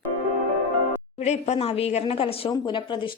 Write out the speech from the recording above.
ഇവിടെ ഇപ്പോൾ നവീകരണ കലശവും പുനഃപ്രതിഷ്ഠ.